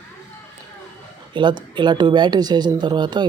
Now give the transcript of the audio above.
ఇలా 2 బ్యాటరీస్ వేసిన తర్వాత.